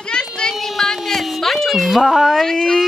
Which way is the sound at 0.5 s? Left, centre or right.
Centre.